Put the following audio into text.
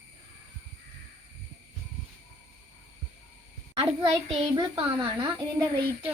അടുത്തതായി ടേബിൾ പാമാണ്. ഇതിന്റെ റേറ്റ്